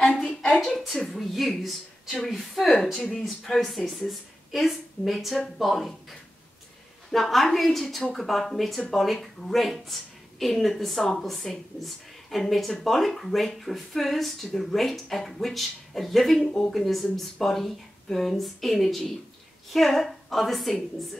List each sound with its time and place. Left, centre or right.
0.1 s a sound: centre
1.2 s a woman's voice: centre
7.1 s speech: centre
16.3 s speech: centre
16.7 s speech: centre